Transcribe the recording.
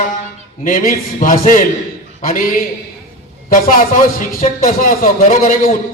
नेहमीच भासेल. आणि कसा असावा शिक्षक, कसा असावा, खरोखर एक.